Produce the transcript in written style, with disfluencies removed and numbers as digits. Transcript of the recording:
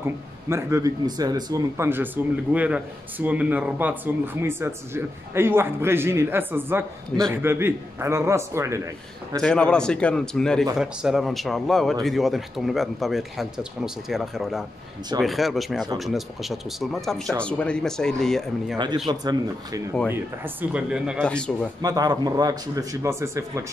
مرحبا بكم وسهلا، سواء من طنجه، سواء من القويره، سواء من الرباط، سواء من الخميسات، اي واحد بغى يجيني لاسا الزاك مرحبا به، على الراس وعلى العين. حتى أنا براسي كنتمنى لك طريق السلامة ان شاء الله، وهذا الفيديو غادي نحطو من بعد من طبيعة الحال حتى تكون وصلتي على خير وعلى بخير، باش ما يعرفوكش الناس فوقاش توصل، ما تعرفش تحسبا، هذه مسائل اللي هي أمنية. هذه طلبتها منك أخي، هي تحسبا، لأن غادي ما تعرف مراكش ولا في شي بلاصة يصيفط لك.